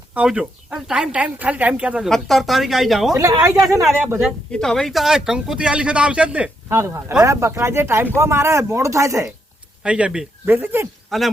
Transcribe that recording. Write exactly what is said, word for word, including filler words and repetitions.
આવજો. અરે time time ખાલી ટાઈમ કહેતો જો. સત્તર તારીખે આવી જાઓ હો. એટલે આવી જશે ને અરે આ બધા. એ તો હવે ઈ તો આ કંકુતરી આલી છે તો આવશે જ ને. સારું સારું. અરે બકરાજી, ટાઈમ કો, મારે મોડું થાય છે. આવી જાય બે. બે થઈ જાય ને? અને.